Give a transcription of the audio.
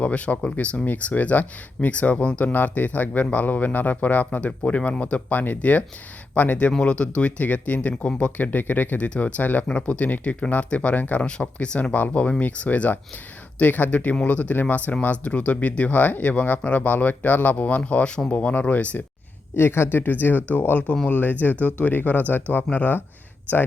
সকল কিছু মিক্স হয়ে যায়। মিক্স হওয়া পর্যন্ত নাড়তেই থাকবেন। ভালোভাবে নাড়ার পরে আপনাদের পরিমাণ মতো পানি দিয়ে মূলত 2 থেকে 3 দিন কমপক্ষে ডেকে রেখে দিতে হবে। চাইলে আপনারা প্রতিদিন একটু একটু নাড়তে পারেন, কারণ সব কিছু ভালোভাবে মিক্স হয়ে যায়। তো এই খাদ্যটি মূলত দিলে মাছের মাছ দ্রুত বৃদ্ধি হয় এবং আপনারা ভালো একটা লাভবান হওয়ার সম্ভাবনা রয়েছে। এই খাদ্যটি যেহেতু অল্প মূল্যে যেহেতু তৈরি করা যায়, তো আপনারা চাইলে।